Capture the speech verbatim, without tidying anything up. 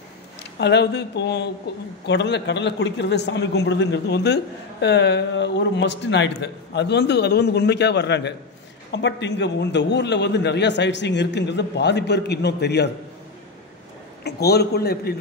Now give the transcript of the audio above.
அதாவது இப்போது கடலில் கடலில் குளிக்கிறது, சாமி கும்பிட்றதுங்கிறது வந்து ஒரு மஸ்ட்டுன்னு ஆகிடுது. அது வந்து அது வந்து உண்மைக்காக வர்றாங்க. பட் இங்கே இந்த ஊரில் வந்து நிறையா சைட் சீயிங் இருக்குங்கிறது பாதி பேருக்கு இன்னும் தெரியாது. கோயிலுக்குள்ளே எப்படி.